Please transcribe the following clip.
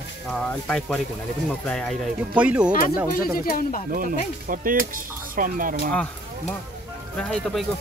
अलिक पाइप परेको हुनाले पनि म प्रायः आइरहेको। यो पहिलो हो भन्दा हुन्छ? प्रत्येक सोमबारमा म प्रायः तपाईँको।